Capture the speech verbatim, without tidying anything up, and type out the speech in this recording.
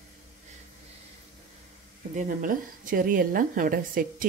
ഇതേ നമ്മൾ ചെറിയെല്ലാം അവിടെ സെറ്റ്.